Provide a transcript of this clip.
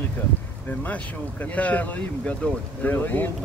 ומה שהוא כתב. יש אלוהים גדול. אלוהים.